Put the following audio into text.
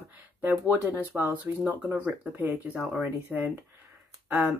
They're wooden as well, so he's not going to rip the pages out or anything.